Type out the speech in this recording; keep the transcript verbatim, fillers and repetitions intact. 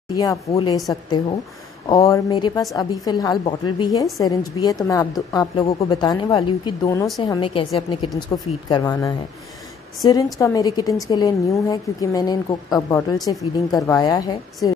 है, आप वो ले सकते हो। और मेरे पास अभी फ़िलहाल बॉटल भी है, सिरिंज भी है, तो मैं आप आप लोगों को बताने वाली हूँ कि दोनों से हमें कैसे अपने किटन्स को फीड करवाना है। सिरिंज का मेरे किटन्स के लिए न्यू है क्योंकि मैंने इनको बॉटल से फीडिंग करवाया है।